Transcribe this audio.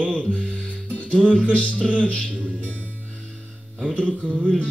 Только страшно мне, а вдруг вылезет.